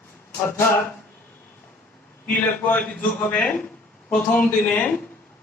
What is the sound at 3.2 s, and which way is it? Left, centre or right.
A man's voice, left.